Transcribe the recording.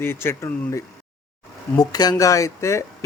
ఈ చెట్టు నుండి. ముఖ్యంగా అయితే.